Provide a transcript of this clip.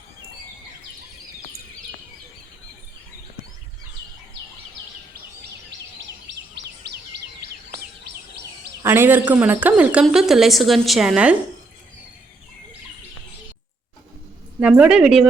அனைவருக்கும் வணக்கம். Welcome to Thillai Sugan channel. நம்மளோட வீடியோவை